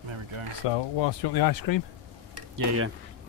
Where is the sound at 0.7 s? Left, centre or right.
Left.